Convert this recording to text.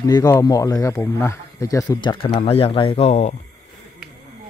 นี้ก็เหมาะเลยครับผมนะแต่จะสุดจัดขนาดไหนอย่างไรก็